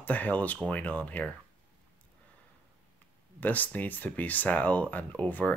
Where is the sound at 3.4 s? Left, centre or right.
Left.